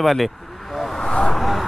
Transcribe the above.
वाले।